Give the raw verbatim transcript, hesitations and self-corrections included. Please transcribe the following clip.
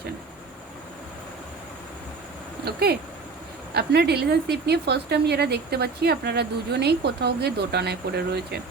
ওকে, আপনার রিলেশনশিপ নিয়ে first time যেটা দেখতে পাচ্ছি, আপনারা দুজনেই কোথাও গিয়ে দোটানায় পড়ে রয়েছেন।